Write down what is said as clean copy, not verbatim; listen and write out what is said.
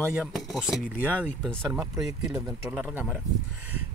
Haya posibilidad de dispensar más proyectiles dentro de la recámara.